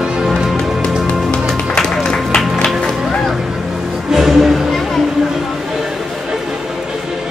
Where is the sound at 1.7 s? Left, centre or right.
Centre.